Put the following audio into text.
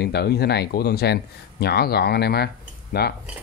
Điện tử như thế này của Tonsen, nhỏ gọn anh em ha. Đó.